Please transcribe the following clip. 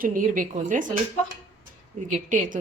ನೀರು ಬೇಕು ಅಂದರೆ ಸ್ವಲ್ಪ ಇದು ಗಟ್ಟಿ ಆಯಿತು.